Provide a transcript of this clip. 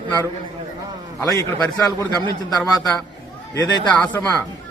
అలాగే ఇక్కడ పరిసరాలు కూడా గమనించిన తర్వాత ఏదైతే ఆశ్రమ